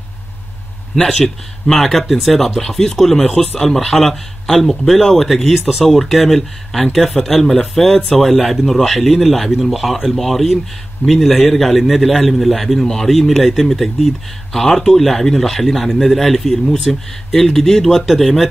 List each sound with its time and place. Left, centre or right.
0.9 s speech: centre